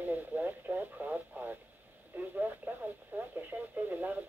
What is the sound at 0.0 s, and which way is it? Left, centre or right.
Radio, right.